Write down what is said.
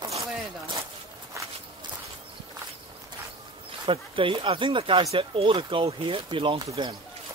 But I think the guy said all the gold here belong to them.